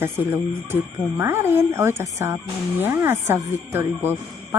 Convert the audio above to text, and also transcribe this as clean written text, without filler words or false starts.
Si Luigi Pumarin or kasama niya sa Victory Ball.